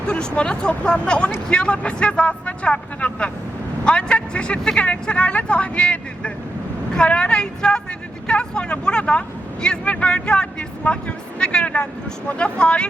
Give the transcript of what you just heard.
Duruşmada toplamda 12 yıl hapis cezasına çarptırıldı. Ancak çeşitli gerekçelerle tahliye edildi. Karara itiraz edildikten sonra burada İzmir Bölge Adliyesi Mahkemesi'nde görülen duruşmada fail